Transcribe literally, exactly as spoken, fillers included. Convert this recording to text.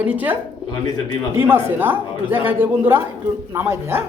নিচে হ্যাঁ, নিচে ডিম আছে। ডিম আছে না? একটু দেখাই দেয় বন্ধুরা, একটু নামাই দেয়, হ্যাঁ।